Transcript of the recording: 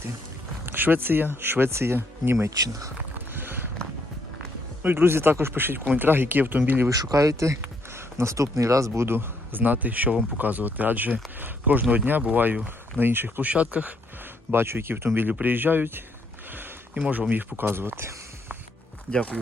Швеція, Швеція, Німеччина. Ну і, друзі, також пишіть в коментарях, які автомобілі ви шукаєте. Наступний раз буду знати, що вам показувати. Адже кожного дня буваю на інших площадках, бачу, які автомобілі приїжджають, і можу вам їх показувати. Дякую.